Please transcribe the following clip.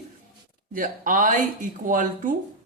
যে I equal to.